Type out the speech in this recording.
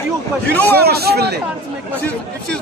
You know what? Forcefully. If she's